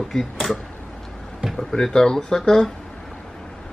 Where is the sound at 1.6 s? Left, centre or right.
Centre.